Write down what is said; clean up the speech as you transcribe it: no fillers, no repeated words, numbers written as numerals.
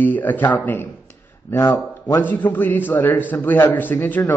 Account name. Now, once you complete each letter, simply have your signature.